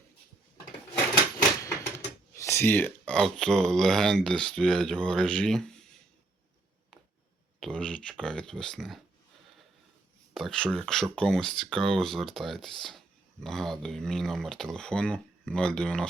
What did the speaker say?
Всі автолегенди стоять в гаражі. Теж чекають весни. Так що, якщо комусь цікаво, звертайтеся. Нагадую, мій номер телефону 090.